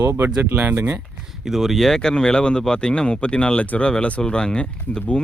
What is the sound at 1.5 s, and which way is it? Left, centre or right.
Speech, centre.